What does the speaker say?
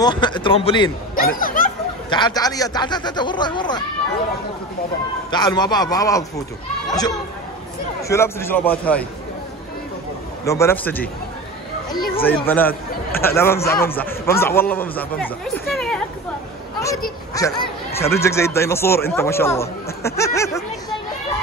ترامبولين. تعال تعال يا تعال تعال تعال، وين رايح وين رايح؟ تعالوا مع بعض مع بعض فوتوا. شو لابس الجرابات هاي؟ لون بنفسجي اللي هو زي البنات. لا بمزح بمزح بمزح والله بمزح بمزح. ليش تبعي أكبر؟ عادي. عشان رجلك زي الديناصور انت ما شاء الله.